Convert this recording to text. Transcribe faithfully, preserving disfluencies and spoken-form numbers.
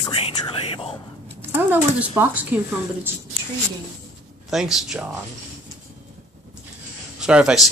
Ranger label. I don't know where this box came from, but it's intriguing. Thanks, John. Sorry if I